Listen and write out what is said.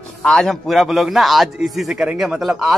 आज हम पूरा ब्लॉग ना आज इसी से करेंगे, मतलब आज।